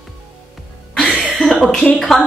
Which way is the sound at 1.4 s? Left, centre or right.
Left.